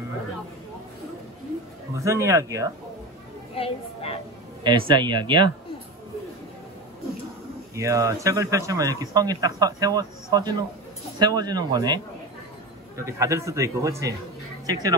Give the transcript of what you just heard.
무슨 이야기야? 엘사. 엘사 이야기야? 이야, 책을 펼치면 이렇게 성이 딱 세워지는 거네. 이렇게 닫을 수도 있고, 그치? 책처럼.